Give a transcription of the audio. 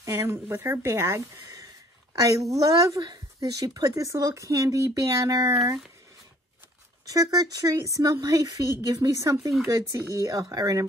And with her bag. I love that she put this little candy banner. Trick or treat, smell my feet, give me something good to eat. Oh, I remember.